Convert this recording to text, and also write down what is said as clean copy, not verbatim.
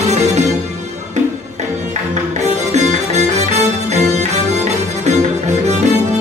(no speech)